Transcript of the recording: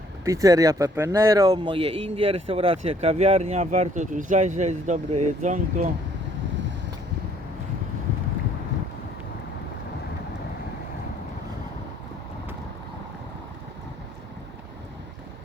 Pizzeria Pepe Nero, moje Indie, restauracja, kawiarnia, warto tu zajrzeć, dobre jedzonko.